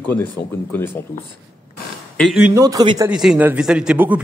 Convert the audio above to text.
Connaissons, que nous connaissons tous. Et une autre vitalité, une vitalité beaucoup